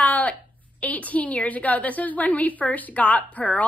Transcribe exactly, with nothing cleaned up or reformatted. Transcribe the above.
About eighteen years ago, this is when we first got Pearl.